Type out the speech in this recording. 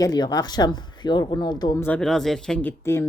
Geliyor. Akşam yorgun olduğumuza biraz erken gittiğimiz.